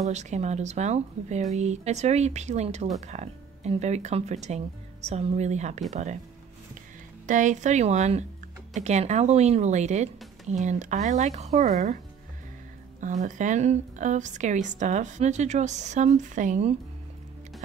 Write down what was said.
Colors came out as well. It's very appealing to look at and very comforting, so I'm really happy about it. Day 31, again Halloween related, and I like horror. I'm a fan of scary stuff. I wanted to draw something.